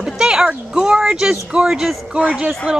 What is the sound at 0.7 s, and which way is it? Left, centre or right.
Speech, centre.